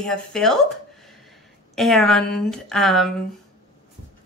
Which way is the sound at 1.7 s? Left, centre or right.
Centre.